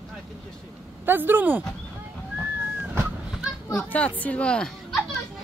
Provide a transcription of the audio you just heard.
Dați drumul! Uitați-l, bă!